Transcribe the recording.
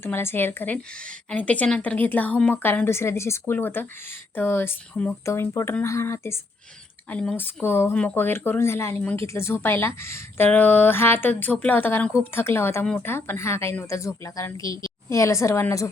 तुम्हाला शेअर करेन. आणि त्याच्यानंतर घेतला होमवर्क, कारण दुसऱ्या दिवशी स्कूल होतं, तर होमवर्क तर इम्पॉर्टंट राहतेच. आणि मग होमवर्क वगैरे करून झाला आणि मग घेतलं झोपायला. तर हा तर झोपला होता, कारण खूप थकला होता मोठा, पण हा काही नव्हता झोपला, कारण की याला सर्वांना झोप.